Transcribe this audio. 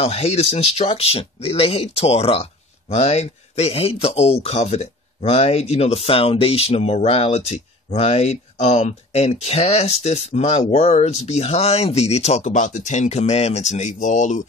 Hatest instruction. They hate Torah, right? They hate the old covenant, right? You know, the foundation of morality, right? And casteth my words behind thee. They talk about the 10 Commandments and they all